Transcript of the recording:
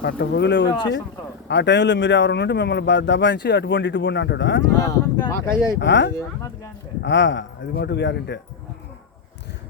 పట్ట పొగిలే వచ్చి ఆ టైంలో మీరు ఎవరైనా ఉంటే మిమ్మల్ని దబాయించి అటు పోండి ఇటు పోండి అంటాడు. మాకయ్యా. ఆ? అది మటు గ్యారంటీ.